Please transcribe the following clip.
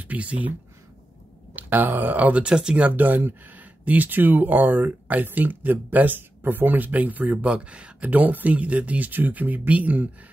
PC. All the testing I've done, these two are, I think, the best performance bang for your buck. I don't think that these two can be beaten.